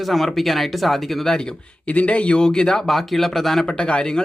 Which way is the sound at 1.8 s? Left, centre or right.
Left.